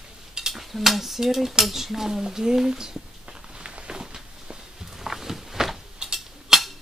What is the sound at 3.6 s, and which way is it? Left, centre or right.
Walk, right.